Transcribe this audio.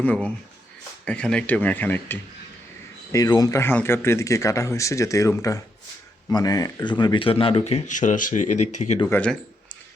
এবং এখানে একটি এবং এখানে একটি। এই রুমটা হালকা একটু এদিকে কাটা হয়েছে যাতে এই রুমটা মানে রুমের ভিতর না ঢুকে সরাসরি এদিক থেকে ঢোকা যায়।